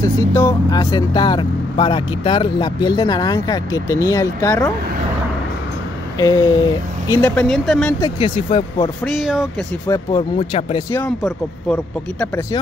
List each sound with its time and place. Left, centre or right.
0.0 s speech: centre
6.1 s a sound: centre
7.1 s speech: centre
8.0 s speech: left
9.0 s speech: centre
9.8 s speech: centre